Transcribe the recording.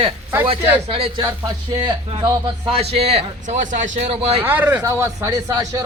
4.25, 4.5, 500, 5.25, 600, 625 रुपये, 6.25, 650.